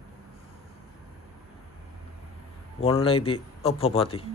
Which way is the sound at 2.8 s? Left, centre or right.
Centre.